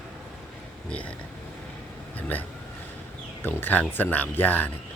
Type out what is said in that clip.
นี่ฮะ เห็นไหม ตรงข้างสนามหญ้าเนี่ย